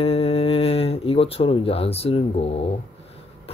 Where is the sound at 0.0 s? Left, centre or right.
Left.